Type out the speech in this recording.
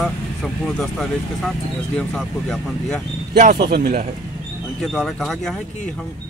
संपूर्ण दस्तावेज के साथ SDM साहब को ज्ञापन दिया है। क्या आश्वासन मिला है? उनके द्वारा कहा गया है कि हम